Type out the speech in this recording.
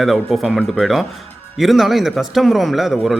அதை out perform பண்ணிட்டு போயிடும். இருந்தாலும் இந்த கஸ்டம் ரோமில் அதை ஓரளவு.